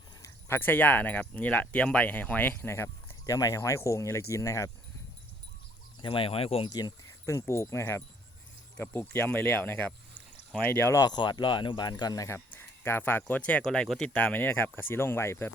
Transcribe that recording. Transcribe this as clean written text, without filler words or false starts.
ผักไชยานะครับนี่ละเตรียมใบให้หอยนะครับเตรียมใบให้หอยโข่งนี่ละกินนะครับ เตรียมใบให้หอยโข่งกินเพิ่งปลูกนะครับ ก็ปลูกเตรียมไว้แล้วนะครับ หอยเดี๋ยวรอขอดรออนุบาลก่อนนะครับกาฝากกดแชร์กดไลค์กดติดตามไว้นี่นะครับกสิลงไว้เพื่อ